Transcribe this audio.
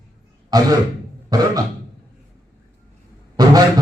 आजोळ, बरोबर ना? उरवाड.